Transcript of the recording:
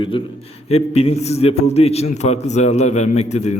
Hep bilinçsiz yapıldığı için farklı zararlar vermektedir.